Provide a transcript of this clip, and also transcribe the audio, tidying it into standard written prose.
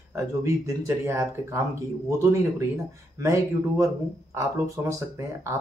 जो भी दिनचर्या है आपके काम की, वो तो नहीं रुक रही है ना। मैं एक यूट्यूबर हूँ, आप लोग समझ सकते हैं।